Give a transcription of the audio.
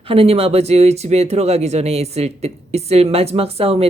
하느님 아버지의 집에 들어가기 전에 있을 마지막 싸움에.